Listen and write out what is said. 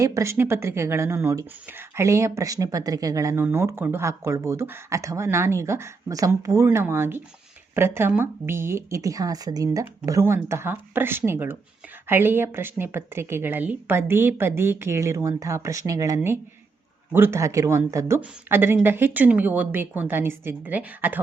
ಪ್ರಶ್ನೆ ಪತ್ರಿಕೆಗಳನ್ನು ನೋಡಿ, ಹಳೆಯ ಪ್ರಶ್ನೆ ಪತ್ರಿಕೆಗಳನ್ನು ನೋಡಿಕೊಂಡು ಹಾಕ್ಕೊಳ್ಬೋದು. ಅಥವಾ ನಾನೀಗ ಸಂಪೂರ್ಣವಾಗಿ ಪ್ರಥಮ BA ಇತಿಹಾಸದಿಂದ ಬರುವಂತಹ ಪ್ರಶ್ನೆಗಳು, ಹಳೆಯ ಪ್ರಶ್ನೆ ಪತ್ರಿಕೆಗಳಲ್ಲಿ ಪದೇ ಪದೇ ಕೇಳಿರುವಂತಹ ಪ್ರಶ್ನೆಗಳನ್ನೇ ಗುರುತು ಹಾಕಿರುವಂಥದ್ದು. ಅದರಿಂದ ಹೆಚ್ಚು ನಿಮಗೆ ಓದಬೇಕು ಅಂತ ಅನಿಸ್ತಿದ್ದರೆ ಅಥವಾ.